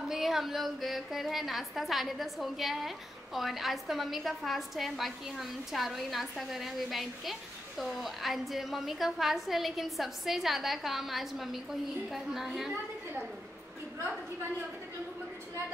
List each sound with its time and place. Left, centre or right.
0.1 s a woman's voice: centre